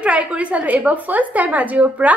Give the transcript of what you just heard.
Try কৰি চালো এইবাৰ ফাৰ্ষ্ট টাইম আজিৰ পৰা।